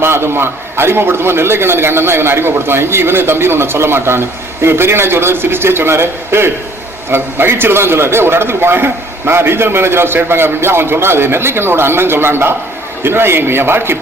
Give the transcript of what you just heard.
அதுமா அறிமுகப்படுத்துமா நெல்லைக்கண்ணனுக்கு அண்ணன் தான் இவனை அறிமுகப்படுத்துவான், எங்கேயும் இவனு தம்பின்னு ஒன்று சொல்ல மாட்டான்னு. எங்க பெரியநாச்சி ஒரு சிரிச்சே சொன்னாரு, ஏய் மகிழ்ச்சியில தான் சொல்றாரு, ஒரு இடத்துக்கு போனேன், நான் regional manager of State Bank of India, அவன் சொல்றான் அது நெல்லைக்கண்ணனோட அண்ணன் சொல்றான்டா, என்னடா என் வாழ்க்கை.